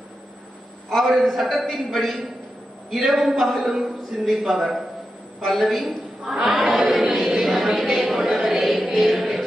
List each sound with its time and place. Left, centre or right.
1.0 s a man's voice: centre
2.9 s music: centre
3.4 s a man's voice: centre
3.7 s music: centre
4.5 s a man's voice: centre
6.3 s music: centre
6.6 s a sound: centre
7.2 s speech: centre
8.6 s music: centre